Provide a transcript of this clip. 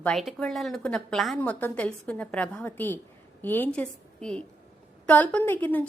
బయటకు వెళ్లాలనుకున్న ప్లాన్ మొత్తం తెలుసుకున్న ప్రభావతి ఏం చేస్తుంది? కల్పన దగ్గర నుంచి.